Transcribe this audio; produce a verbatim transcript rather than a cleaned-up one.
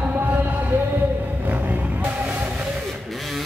Kembali lagi.